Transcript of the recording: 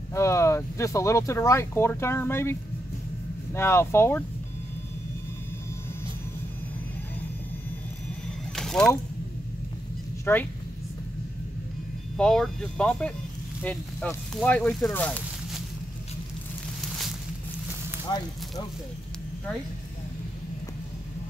Just a little to the right, quarter turn maybe. Now forward. Whoa. Straight. Forward, just bump it. And slightly to the right. All right, okay. Straight.